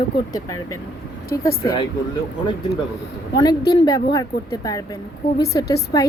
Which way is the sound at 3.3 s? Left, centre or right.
Centre.